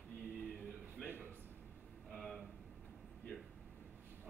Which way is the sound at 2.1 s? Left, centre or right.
Centre.